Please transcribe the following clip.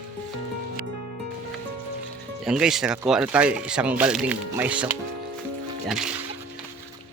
Yan guys, nakakuha na tayo isang balding mais, oh. Yan.